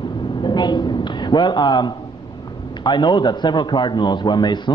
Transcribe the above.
The Masons. Well, I know that several cardinals were Masons.